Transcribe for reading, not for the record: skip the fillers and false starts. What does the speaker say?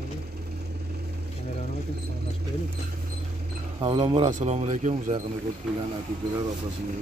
Kamerani aka, salomlashib qo'yaylik. Avvalambor assalomu alaykum. Uzoq yaqinda ko'rib turgan aka ukalar, opa singillar.